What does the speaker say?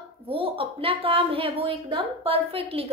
वो अपना काम है वो एकदम परफेक्टली।